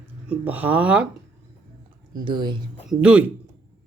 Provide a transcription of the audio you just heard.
ভাগ 2। 2।